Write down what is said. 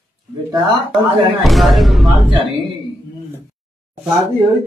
बेटा आज ना हमारे में माल चाही। शादी होई।